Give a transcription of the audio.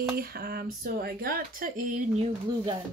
So I got a new glue gun.